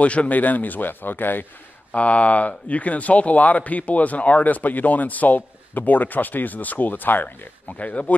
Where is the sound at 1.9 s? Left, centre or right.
Left.